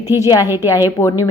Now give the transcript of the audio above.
तिथी जी आहे ती आहे पौर्णिमे.